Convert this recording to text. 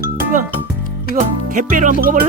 이거 갯배로 먹어볼래?